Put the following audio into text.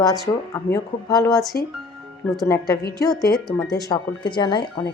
আছো, আমিও খুব ভালো আছি। নতুন একটা ভিডিওতে তোমাদের সকলকে জানাই অনেক।